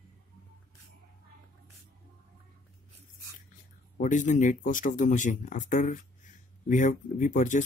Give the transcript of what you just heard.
What is the net cost of the machine? After we purchase